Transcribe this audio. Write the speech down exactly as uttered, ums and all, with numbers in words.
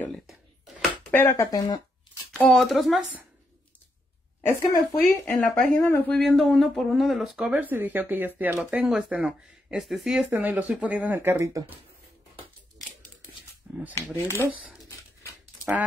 Violeta. Pero acá tengo otros más. Es que me fui, en la página me fui viendo uno por uno de los covers y dije, ok, este ya lo tengo, este no. Este sí, este no, y los fui poniendo en el carrito. Vamos a abrirlos.